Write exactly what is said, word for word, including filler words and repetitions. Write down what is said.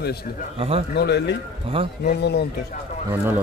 Aha. nol ellik Aha. nol nol o'n to'rt. Nol nol.